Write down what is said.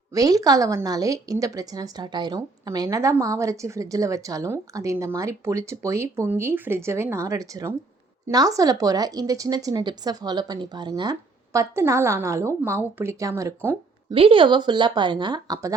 வெயில் காலம் வந்தாலே இந்த பிரச்சனை ஸ்டார்ட் ஆயிரும். நம்ம என்னதான் மாவரைச்சி ஃப்ரிட்ஜில் வச்சாலும் அது இந்த மாதிரி புளிச்சு போய் பொங்கி ஃப்ரிட்ஜவே நாரடிச்சிரும். நான் சொல்ல போகிற இந்த சின்ன சின்ன டிப்ஸை ஃபாலோ பண்ணி பாருங்கள். 10 நாள் ஆனாலும் மாவு புளிக்காமல் இருக்கும். வீடியோவை ஃபுல்லாக பாருங்கள், அப்போ தான்.